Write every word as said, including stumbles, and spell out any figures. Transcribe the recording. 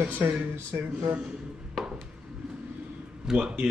Dexterity saving throw. What